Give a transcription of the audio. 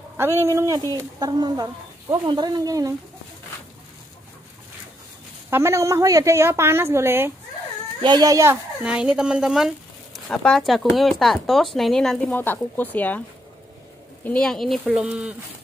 Tapi ini minumnya di taruh motor. Oh, motornya nang kene. Sampe nang omah wae ya, Dek ya, panas lho, Le. Ya. Nah, ini teman-teman, apa jagungnya wis tak tos. Nah, ini nanti mau tak kukus ya. Ini yang ini belum.